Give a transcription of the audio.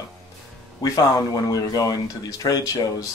We found when we were going to these trade shows